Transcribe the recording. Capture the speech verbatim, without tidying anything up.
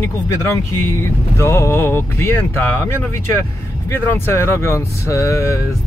Biedronki do klienta, a mianowicie w Biedronce robiąc e,